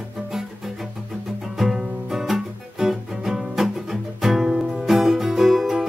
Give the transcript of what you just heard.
(no speech)